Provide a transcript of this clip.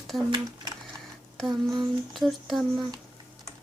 Tamam. Tamam, dur, tamam.